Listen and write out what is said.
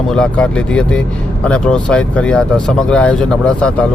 મુલાકાત લીધી હતી અને પ્રોત્સાહિત કર્યા હતા. સમગ્ર આયોજન અબડાસા તાલુકા.